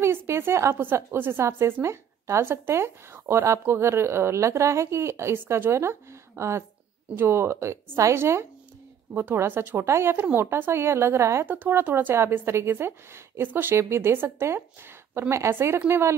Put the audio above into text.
भी स्पेस है आप उस हिसाब से इसमें डाल सकते हैं। और आपको अगर लग रहा है कि इसका जो है ना जो साइज है वो थोड़ा सा छोटा है या फिर मोटा सा ये लग रहा है, तो थोड़ा थोड़ा सा आप इस तरीके से इसको शेप भी दे सकते हैं। पर मैं ऐसे ही रखने वाली।